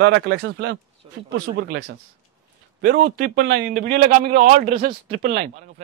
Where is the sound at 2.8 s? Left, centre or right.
Right.